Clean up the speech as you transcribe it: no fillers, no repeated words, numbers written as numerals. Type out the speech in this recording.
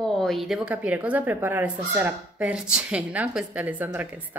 Poi devo capire cosa preparare stasera per cena. Questa è Alessandra che sta